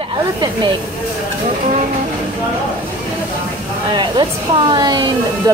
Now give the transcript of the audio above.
The elephant make? All right, let's find the